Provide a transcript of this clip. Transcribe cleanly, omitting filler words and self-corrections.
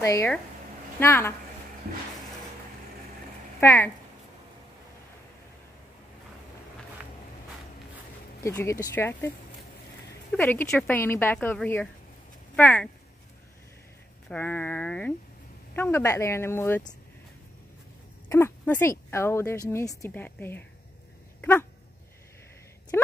There. Nana. Fern. Did you get distracted? You better get your fanny back over here. Fern. Fern. Don't go back there in them woods. Come on, let's eat. Oh, there's Misty back there. Come on. Come